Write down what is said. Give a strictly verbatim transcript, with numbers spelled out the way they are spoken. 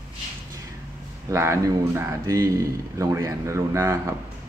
หลานอยู่หนาที่โรงเรียนลูน่าครับ